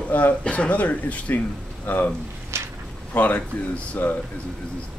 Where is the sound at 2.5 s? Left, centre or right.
Right.